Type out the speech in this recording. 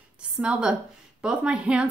Smell both my hands.